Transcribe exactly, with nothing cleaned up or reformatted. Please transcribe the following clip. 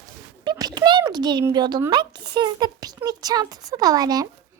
Bir pikniğe mi gidelim diyordum. Bak sizde piknik çantası da var hem.